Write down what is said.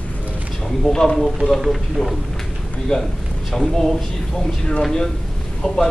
정보가 무엇보다도 필요합니다. 그러니까 정보 없이 통치를 하면 헛발.